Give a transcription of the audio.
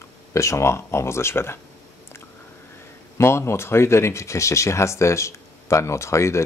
به شما آموزش بدم. ما نوت هایی داریم که کششی هستش و نوت هایی.